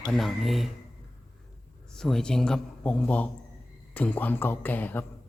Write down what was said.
ผนังนี่ สวยจริงครับบ่งบอก ถึงความเก่าแก่ครับ